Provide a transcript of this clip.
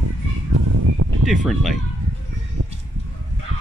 Differently.